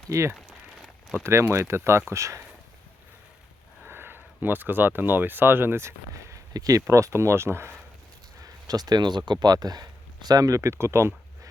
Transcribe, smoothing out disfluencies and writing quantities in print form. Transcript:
І отримуєте також, можна сказати, новий саджанець, який просто можна частину закопати в землю під кутом.